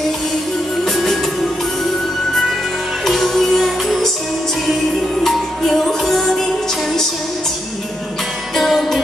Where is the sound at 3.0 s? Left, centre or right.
Centre.